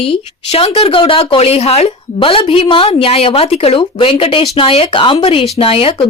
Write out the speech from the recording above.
Shankargouda ಕೋಳಿಹಾಳ್, Balabhima ನ್ಯಾಯವಾದಿಗಳು Venkatesh Nayak, Ambareesh Nayak.